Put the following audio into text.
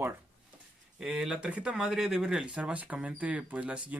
La tarjeta madre debe realizar básicamente pues la siguiente.